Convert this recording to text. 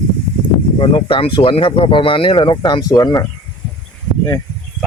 ก็นกตามสวนครับก็ประมาณนี้แหละนกตามสวนน่ะ นี่